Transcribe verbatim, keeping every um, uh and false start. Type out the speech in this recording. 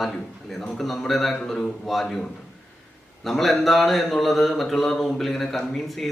Value അല്ലേ? നമുക്ക് നമ്മുടേതായിട്ടുള്ളൊരു value ഉണ്ട്. നമ്മൾ എന്താണ് എന്നുള്ളത് മറ്റുള്ളവരുടെ മുമ്പിൽ ഇങ്ങനെ കൺവിൻസ്.